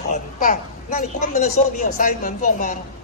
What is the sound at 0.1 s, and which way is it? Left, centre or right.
A man's voice, left.